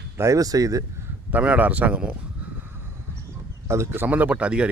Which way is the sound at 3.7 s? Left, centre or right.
Right.